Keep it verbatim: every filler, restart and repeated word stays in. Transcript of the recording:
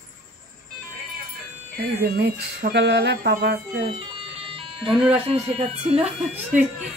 এই যে মেঘ সকালবেলা পাপাকে ধনুরাসন শেখাচ্ছিল, সেই।